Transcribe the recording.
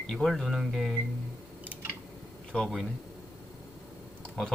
이걸 두는 게 좋아 보이네.